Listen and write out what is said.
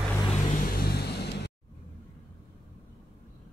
(no speech)